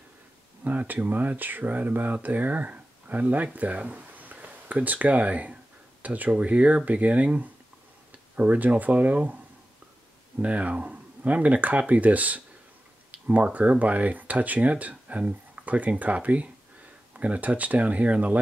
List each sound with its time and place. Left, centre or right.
0.7 s speech: right
10.4 s speech: right